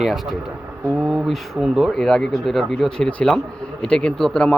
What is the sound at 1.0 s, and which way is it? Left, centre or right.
Speech, centre.